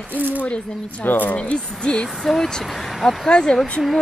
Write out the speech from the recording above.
И море замечательное, везде, и Сочи, Абхазия, в общем, море.